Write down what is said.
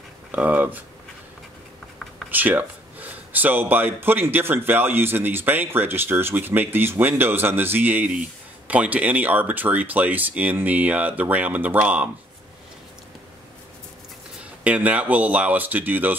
Of chip. So by putting different values in these bank registers, we can make these windows on the Z80 point to any arbitrary place in the RAM and the ROM. And that will allow us to do those